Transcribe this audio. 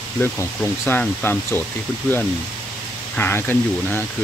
เรื่องของโครงสร้างตามโจทย์ที่เพื่อนๆ หากันอยู่นะฮะคือ